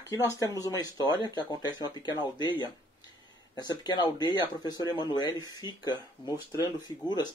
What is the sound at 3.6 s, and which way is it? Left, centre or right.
Speech, centre.